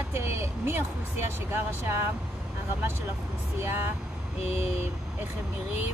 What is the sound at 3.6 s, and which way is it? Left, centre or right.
Speech, right.